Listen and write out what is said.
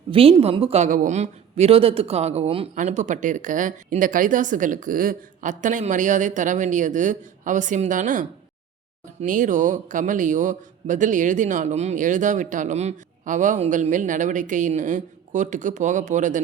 வீண் வம்புக்காகவும் விரோதத்துக்காகவும் அனுப்பப்பட்டிருக்க இந்த கடிதாசுகளுக்கு அத்தனை மரியாதை தர வேண்டியது அவசியம்தானா? நீரோ கமலியோ பதில் எழுதினாலும் எழுதாவிட்டாலும் அவ உங்கள் மேல் நடவடிக்கைன்னு கோர்ட்டுக்கு போக போறது.